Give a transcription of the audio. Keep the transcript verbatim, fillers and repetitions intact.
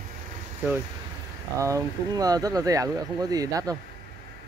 Chơi. À, cũng rất là rẻ, không có gì đắt đâu.